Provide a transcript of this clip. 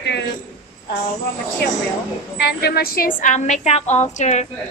The raw material, and the machines are made up of the